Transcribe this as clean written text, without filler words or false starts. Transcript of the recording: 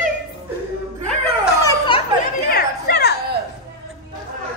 Girl, coffee over here. Shut up.